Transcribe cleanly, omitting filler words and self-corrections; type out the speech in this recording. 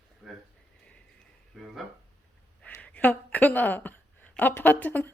왜? 동영상? 야, 그나 아파했잖아.